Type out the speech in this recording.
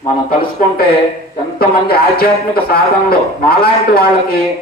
మనం తలుసుకుంటే ఎంతమంది ఆధ్యాత్మిక సాధనలో మాలాంటి వాళ్ళకి.